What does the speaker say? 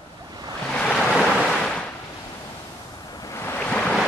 (no speech)